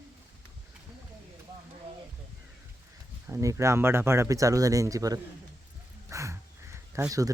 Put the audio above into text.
आणि इकडे आंबा ढापाढापी चालू झाली यांची परत. काय सुधर.